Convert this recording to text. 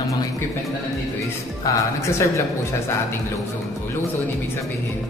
Ang mga equipment na nandito is nagsaserve lang po siya sa ating low zone. So low zone, ibig sabihin,